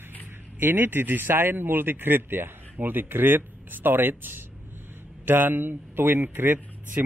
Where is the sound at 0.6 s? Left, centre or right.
Right.